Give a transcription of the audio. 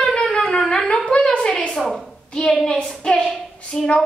No, no, no, no, no, no puedo hacer eso. Tienes que, si no